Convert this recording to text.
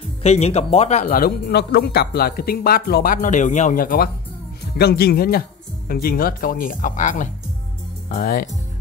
Khi những cặp Bose á, là đúng, nó đúng cặp là cái tiếng bass, loa bass nó đều nhau nha các bác. Gần zin hết nha, gần zin hết các bác nhìn ốc ác này. Đấy.